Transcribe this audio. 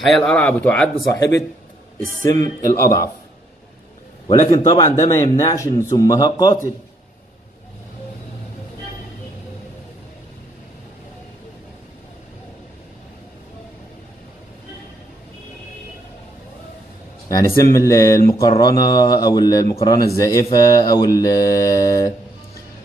الحية القرعة بتعد صاحبة السم الأضعف، ولكن طبعا ده ما يمنعش ان سمها قاتل. يعني سم المقرنة أو المقرنة الزائفة أو.